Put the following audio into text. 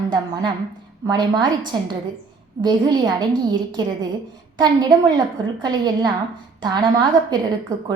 அந்த மனம் மடைமாறிச் சென்றது. வெகுளி அடங்கி இருக்கிறது. தன்னிடமுள்ள பொருட்களையெல்லாம் தானமாக பிறருக்கு.